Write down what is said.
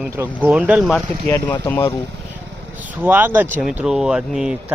મિત્રો, ગોંડલ માર્કેટ યાર્ડમાં તમારું સ્વાગત છે. મિત્રો, આજની